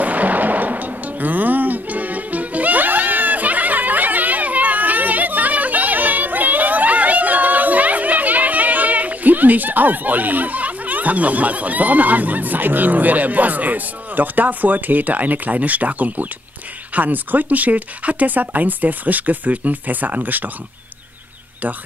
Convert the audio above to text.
Gib nicht auf, Olli. Fang noch mal von vorne an und zeig ihnen, wer der Boss ist. Doch davor täte eine kleine Stärkung gut. Hans Krötenschild hat deshalb eins der frisch gefüllten Fässer angestochen. Doch